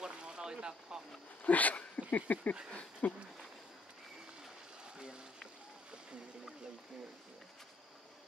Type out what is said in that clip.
100តាមថង។ មានរៀងខ្លីមួយ។